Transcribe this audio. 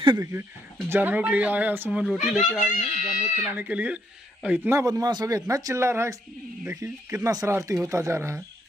देखिए जानवरों के लिए आया सुमन रोटी लेके आई है जानवर खिलाने के लिए, और इतना बदमाश हो गया, इतना चिल्ला रहा है, देखिए कितना शरारती होता जा रहा है।